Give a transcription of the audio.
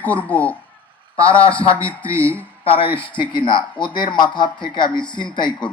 করব তারা সাবিত্রী তারা এসছে কিনা, ওদের মাথার থেকে আমি ছিনতাই করব।